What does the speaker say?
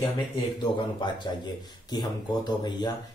हमें 1:2 का अनुपात चाहिए कि हमको तो भैया।